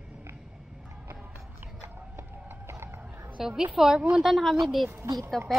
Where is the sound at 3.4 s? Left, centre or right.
Centre.